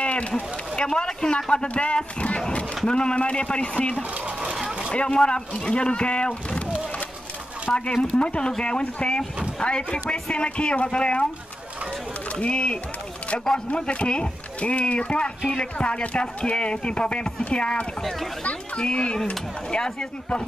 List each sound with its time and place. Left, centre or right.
0.0 s run: left
0.3 s speech: left
4.5 s sewing machine: centre
4.9 s speech: left
7.7 s speech: left
12.3 s speech: left